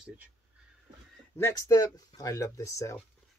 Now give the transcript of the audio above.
Next up, I love this sale.